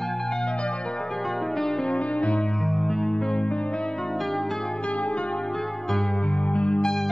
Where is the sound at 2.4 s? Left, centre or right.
Centre.